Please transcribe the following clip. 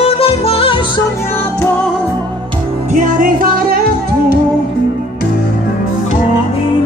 Non hai mai sognato di arrivare tu con i